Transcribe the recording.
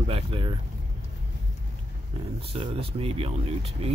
Back there. And so this may be all new to me.